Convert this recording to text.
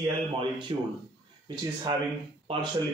molecule, which is having partially